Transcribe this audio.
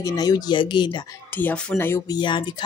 Nayo gye yagenda teyafunayo buyambi.